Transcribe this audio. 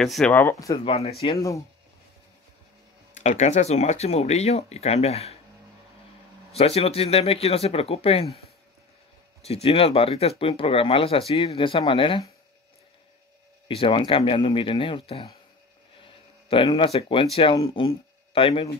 Se va desvaneciendo. Alcanza su máximo brillo y cambia. O sea, si no tienen DMX, no se preocupen. Si tienen las barritas, pueden programarlas así, de esa manera. Y se van cambiando, miren, ahorita. Traen una secuencia, un timer, un